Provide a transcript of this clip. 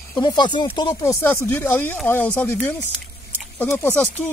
Estamos fazendo todo o processo de ali, olha os alevinos, fazendo o processo tudo.